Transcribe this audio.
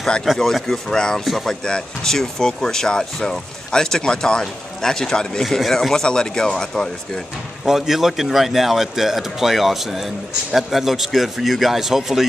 Practice, we always goof around, stuff like that, shooting full court shots. So I just took my time. I actually tried to make it, and once I let it go, I thought it was good. Well, you're looking right now at the playoffs, and that looks good for you guys. Hopefully.